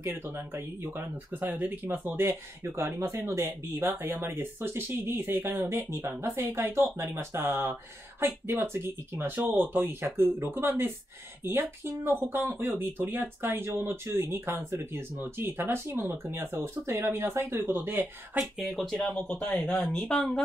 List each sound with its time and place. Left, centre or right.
0.0 s speech: right
18.4 s speech: centre
19.8 s speech: centre